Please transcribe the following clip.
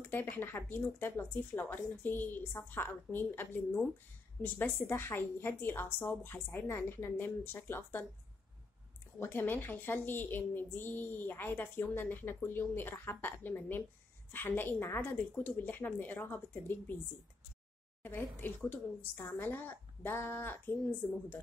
كتاب إحنا حابينه، كتاب لطيف، لو قرينا فيه صفحة أو اتنين قبل النوم، مش بس ده هيهدي الأعصاب وهيساعدنا ان إحنا ننام بشكل أفضل، وكمان هيخلي ان دي عادة في يومنا ان إحنا كل يوم نقرا حبة قبل ما ننام، فهنلاقي ان عدد الكتب اللي إحنا بنقراها بالتدريج بيزيد. مكتبات الكتب المستعملة ده كنز مهدر.